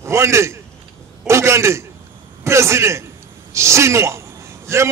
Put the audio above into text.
Rwandais, Ougandais, Brésilien, Chinois. Ye.